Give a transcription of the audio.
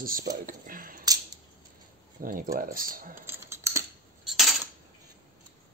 Has spoken. Good on you, Gladys.